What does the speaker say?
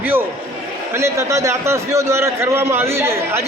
સભ્યો અને તથા દાતાશ્રીઓ દ્વારા કરવામાં આવ્યું છે. આજે.